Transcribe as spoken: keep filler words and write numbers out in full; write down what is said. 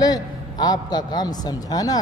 आपका काम समझाना।